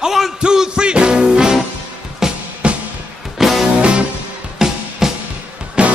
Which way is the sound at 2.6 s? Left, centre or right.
Right.